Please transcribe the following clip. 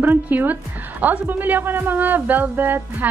Sobrang cute. Also, bumili ako ng mga velvet.